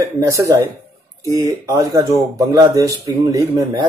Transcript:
Message आए कि आज का जो बांग्लादेश प्रीमियर लीग में मैच।